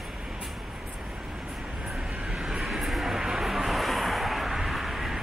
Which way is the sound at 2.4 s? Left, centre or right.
Centre.